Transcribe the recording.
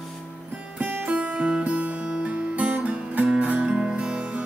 (no speech)